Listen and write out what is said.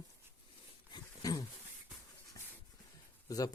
За.